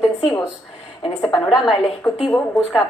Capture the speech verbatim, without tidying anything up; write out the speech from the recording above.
Intensivos. En este panorama, el Ejecutivo busca